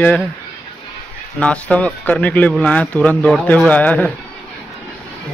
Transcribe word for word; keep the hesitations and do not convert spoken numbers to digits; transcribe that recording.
नाश्ता करने के लिए बुलाया, तुरंत दौड़ते हुए आया है।